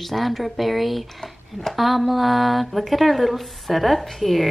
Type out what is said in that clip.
Schisandra berry and amla. Look at our little setup here.